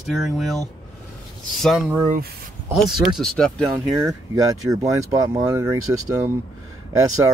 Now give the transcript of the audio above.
Steering wheel, sunroof, all sorts of stuff down here. You got your blind spot monitoring system, SRS.